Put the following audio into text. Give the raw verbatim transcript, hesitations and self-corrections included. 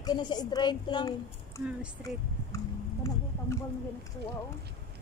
Kaya na siya straight lang. Hmm, straight. Kana kay tambal mo gani kuha oh.